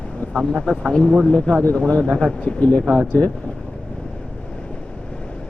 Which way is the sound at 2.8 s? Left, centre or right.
Centre.